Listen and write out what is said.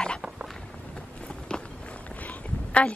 Voilà. Allez.